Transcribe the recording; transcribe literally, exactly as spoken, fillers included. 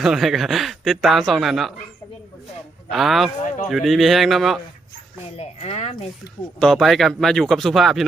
ช่องไหนก็ติดตามช่องนั้นเนาะ อ้าวอยู่ดีมีแห้งเนาะเนาะ แม่แหละอ้าแม่สิผูก ต่อไปก็มาอยู่กับสุภาพพี่